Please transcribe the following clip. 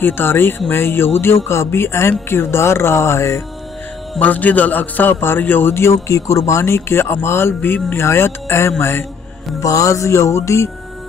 की तारीख़ में यहूदियों का भी अहम किरदार रहा है। मस्जिद अल अक्सा पर यहूदियों की कुर्बानी के अमाल भी निहायत अहम है। बाज़ यहूदी।